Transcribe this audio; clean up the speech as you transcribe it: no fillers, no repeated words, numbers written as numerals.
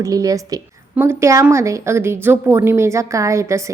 पडलेली असते. मग त्यामध्ये अगदी जो पौर्णिमेचा काळ येत असेल.